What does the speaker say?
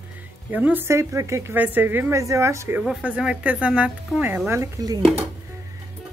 Eu não sei para que que vai servir, mas eu acho que eu vou fazer um artesanato com ela. Olha que linda.